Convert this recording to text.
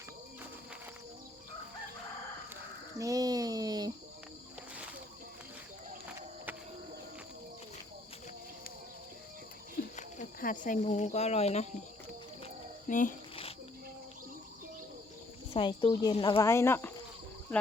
นี่ ไปผัดใส่หมูก็อร่อยนะ นี่ ใส่ตู้เย็นเอาไว้เนาะ.